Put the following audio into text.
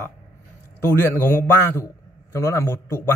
Tụ điện gồm có 3 tụ, trong đó là một tụ 3.